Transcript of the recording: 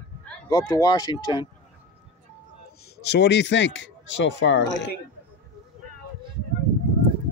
Go up to Washington. So what do you think so far? I think.